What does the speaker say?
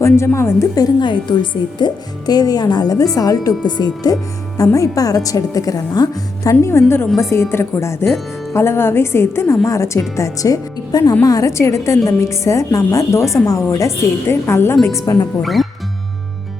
கொஞ்சமாக வந்து பெருங்காயத்தூள் சேர்த்து தேவையான அளவு சால்ட் உப்பு சேர்த்து நம்ம இப்போ அரைச்சி எடுத்துக்கிறலாம். தண்ணி வந்து ரொம்ப சேர்த்துடக்கூடாது, அளவாகவே சேர்த்து நம்ம அரைச்சி எடுத்தாச்சு. இப்போ நம்ம அரைச்சி எடுத்த இந்த மிக்ஸை நம்ம தோசை மாவோட சேர்த்து நல்லா மிக்ஸ் பண்ண போகிறோம்.